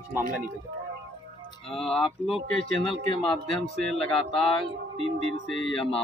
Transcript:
मामला निकल जाए। आप लोग के चैनल के माध्यम से लगातार 3 दिन से यह।